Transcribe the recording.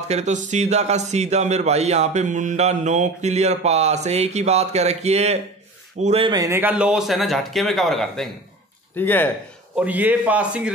करें तो सीधा का सीधा मेरे भाई यहाँ पे मुंडा नो क्लियर पास। एक ही बात कह रखी है, पूरे महीने का लॉस है ना झटके में कवर कर देंगे, ठीक है। और ये पासिंग।